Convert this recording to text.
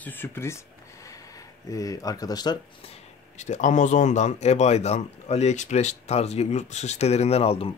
Sürpriz arkadaşlar. İşte Amazon'dan, eBay'dan, AliExpress tarzı yurt dışı sitelerinden aldım.